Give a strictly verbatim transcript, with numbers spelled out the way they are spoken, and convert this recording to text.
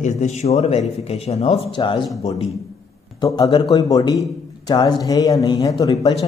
Is the sure verification of charged body. तो अगर कोई बॉडी चार्ज्ड है या नहीं है तो रिपल्शन।